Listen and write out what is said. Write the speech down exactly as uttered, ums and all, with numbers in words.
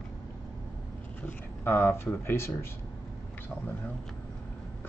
For the, uh, for the Pacers, Solomon Hill.